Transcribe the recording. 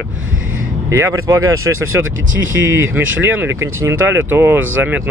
Я предполагаю, что если все-таки тихий Мишлен или Континентале, то заметно.